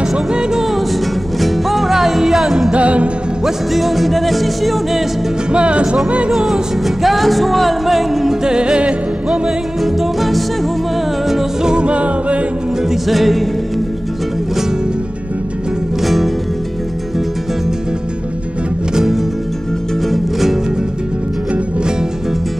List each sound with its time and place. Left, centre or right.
0.0 s music: right
1.4 s music: centre
2.7 s music: right
3.7 s music: centre
5.5 s music: right
6.3 s music: centre
8.5 s music: right
9.8 s music: centre
11.6 s music: right
13.1 s music: centre
16.0 s music: centre
20.1 s music: centre